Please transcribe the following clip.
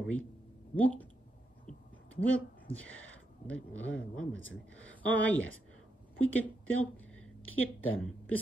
What was it? Ah, yes. We can still get them.